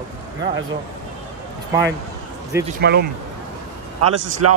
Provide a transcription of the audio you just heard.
Ne? Also, ich meine, seht euch mal um. Alles ist laut.